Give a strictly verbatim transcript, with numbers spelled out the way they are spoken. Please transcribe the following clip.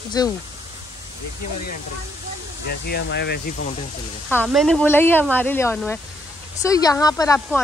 जू। देखिए हमारी एंट्री, जैसी हम आए वैसी फाउंटेन चल गए। हाँ, मैंने बोला ही हमारे लिए ऑन हुआ है। सो, यहाँ पर आपको।